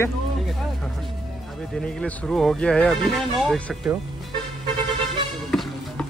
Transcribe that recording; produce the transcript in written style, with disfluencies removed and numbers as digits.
अभी देने के लिए शुरू हो गया है, अभी देख सकते हो।